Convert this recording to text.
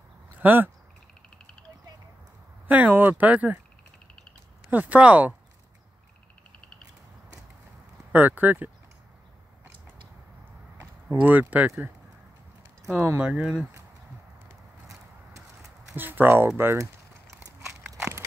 Huh? Hang on, woodpecker. That's a frog. Or a cricket. A woodpecker. Oh my goodness. It's a frog, baby.